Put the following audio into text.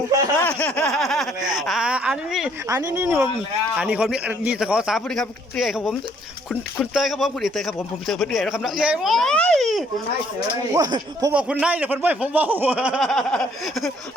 อันนี้นี่ผมอันนี้คนนี้นี่จะขอสาธุครับเอื้อยครับผมคุณเตยครับผมคุณเอเตยครับผมผมเจอเพื่อนเอื้อยแล้วครับเนาะเอื้อยโอ้ย คุณนายเฉย ผมบอกคุณนายเนี่ยเพิ่นไว้ผมบอก